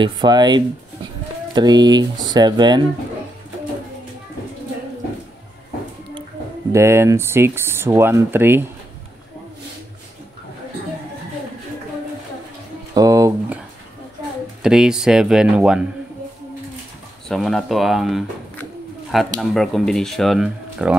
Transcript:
5 3 7, then 6 1 3 og 3 7 1. So muna to ang hot number combination karong.